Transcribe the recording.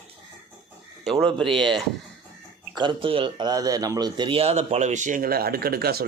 எவ்வளோ பெரிய கருத்துகள், அதாவது நம்மளுக்கு தெரியாத பல விஷயங்களை அடுக்கடுக்காக சொல்லி.